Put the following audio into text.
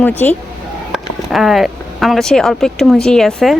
মুচি, আর আমার কাছে অল্প একটু মুচি আছে।